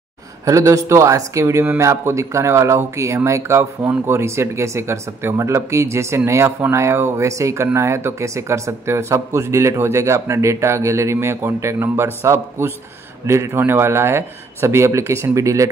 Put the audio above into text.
Hello दोस्तों, आज के वीडियो में मैं आपको दिखाने वाला हूँ कि MI का फ़ोन को रीसेट कैसे कर सकते हो। मतलब कि जैसे नया फ़ोन आया हो वैसे ही करना है तो कैसे कर सकते हो। सब कुछ डिलीट हो जाएगा, अपना डेटा गैलरी में कॉन्टैक्ट नंबर सब कुछ डिलीट होने वाला है, सभी एप्लीकेशन भी डिलीट।